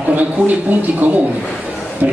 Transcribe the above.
Con alcuni punti comuni.